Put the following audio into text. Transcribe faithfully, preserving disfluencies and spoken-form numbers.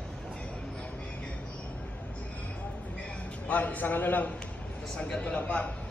Par, isang ano lang. Isang ganito lang, par.